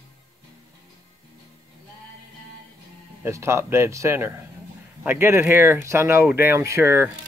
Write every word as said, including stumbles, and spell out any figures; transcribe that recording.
It's top dead center. I get it here so I know damn sure.